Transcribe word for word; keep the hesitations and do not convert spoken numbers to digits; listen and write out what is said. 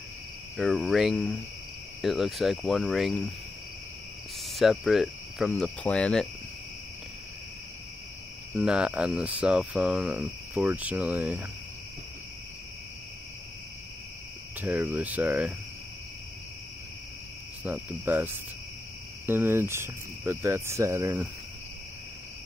Or ring. It looks like one ring separate from the planet. Not on the cell phone, unfortunately. Terribly sorry. It's not the best image, but that's Saturn.